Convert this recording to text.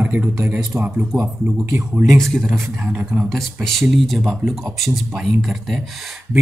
Market होता है guys, तो आप लोग को आप लोगों की होल्डिंग्स की तरफ ध्यान रखना होता है, स्पेशली जब आप लोग ऑप्शंस बाइंग करते हैं।